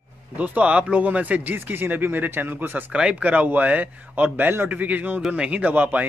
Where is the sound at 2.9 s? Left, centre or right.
Centre.